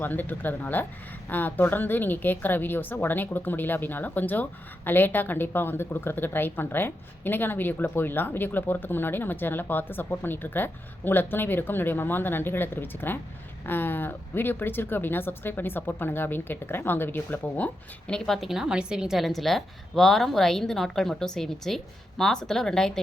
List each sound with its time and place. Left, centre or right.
0.0 s a woman's voice: left
18.1 s a woman's voice: centre